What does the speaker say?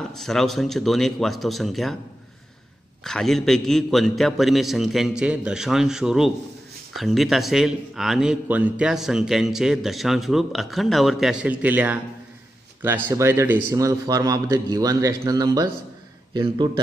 सराव संच 2-1 वास्तव संख्या. खालीलपैकी कोणत्या परिमेय संख्यांचे दशांश रूप खंडित असेल आणि कोणत्या संख्यांचे दशांश रूप अखंड आवर्ती असेल ते लिहा. Classify the decimal form of the given rational numbers into.